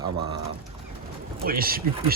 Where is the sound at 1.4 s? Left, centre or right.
Right.